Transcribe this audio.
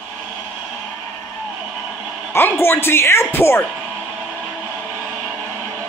I'm going to the airport.